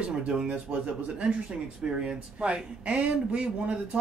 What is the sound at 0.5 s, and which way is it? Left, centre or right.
Speech, right.